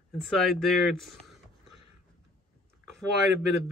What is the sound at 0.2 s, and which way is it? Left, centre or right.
Speech, centre.